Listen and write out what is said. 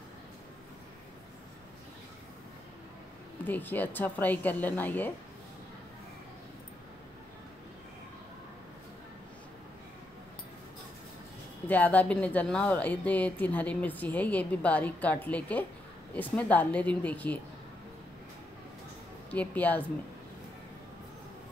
देखिए अच्छा फ्राई कर लेना ये। ज़्यादा भी नहीं जलना। और ये 3 हरी मिर्ची है, ये भी बारीक काट लेके इसमें डाल ले रही हूँ। देखिए ये प्याज में।